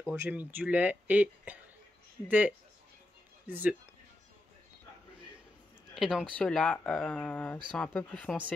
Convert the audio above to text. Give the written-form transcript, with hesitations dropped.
Oh, j'ai mis du lait et des œufs. Et donc ceux-là sont un peu plus foncés.